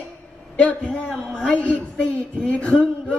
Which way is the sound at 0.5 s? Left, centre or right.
Left.